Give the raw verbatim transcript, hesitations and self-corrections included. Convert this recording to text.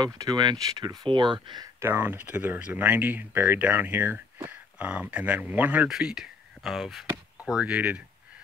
Two inch, two to four, down to there's a ninety buried down here, um, and then one hundred feet of corrugated.